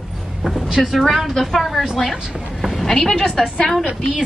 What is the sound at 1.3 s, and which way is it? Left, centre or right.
Speech, centre.